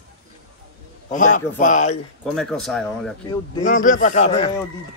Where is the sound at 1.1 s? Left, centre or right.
Left.